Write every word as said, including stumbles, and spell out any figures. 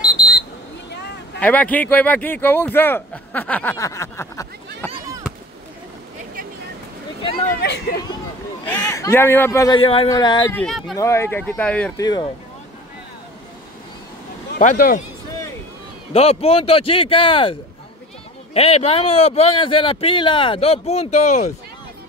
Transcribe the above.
Ahí va Kiko, ahí va Kiko, Buxo. Ya me iba a pasar llevando la H. No, es que aquí está divertido. ¿Cuánto? Dos puntos, chicas. ¡Ey, vamos! Pónganse las pilas. Dos puntos.